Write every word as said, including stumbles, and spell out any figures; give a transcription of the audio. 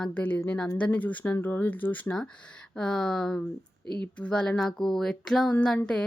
నాకు తెలియదు. నేను అందరినీ చూసిన రోజులు చూసిన, ఇవాళ నాకు ఎట్లా ఉందంటే.